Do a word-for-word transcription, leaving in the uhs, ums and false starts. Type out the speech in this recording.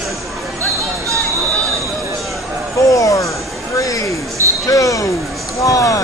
Four, three, two, one.